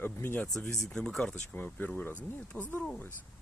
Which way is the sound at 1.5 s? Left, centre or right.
Left.